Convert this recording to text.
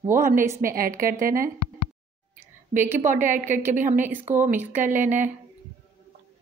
वो हमने इसमें ऐड कर देना है। Baking powder add करके भी हमने इसको मिक्स कर लेना है।